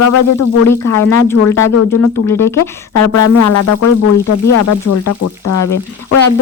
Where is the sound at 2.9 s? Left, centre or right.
Left.